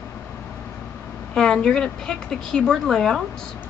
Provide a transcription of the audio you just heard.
And you're going to pick the keyboard layout.